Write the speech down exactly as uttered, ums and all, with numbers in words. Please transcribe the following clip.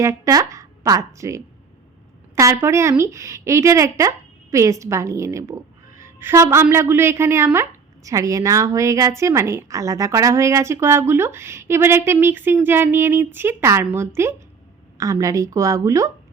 একটা পাত্রে। তারপরে আমি এইটার একটা পেস্ট বানিয়ে নেব। সব আমলাগুলো এখানে আমার ছাড়িয়ে নেওয়া হয়ে গেছে, মানে আলাদা করা হয়ে গেছে কোয়াগুলো। এবার একটা মিক্সিং জার নিয়ে নিচ্ছি, তার মধ্যে আমলার এই কোয়াগুলো।